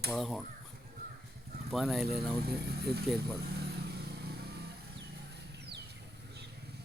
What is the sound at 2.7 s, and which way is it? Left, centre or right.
Speech, right.